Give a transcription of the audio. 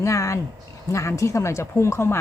งานที่กำลังจะพุ่งเข้ามา